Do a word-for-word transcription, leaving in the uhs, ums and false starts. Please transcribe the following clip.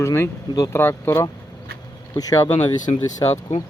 До трактора. Хоча б на вісімдесятку.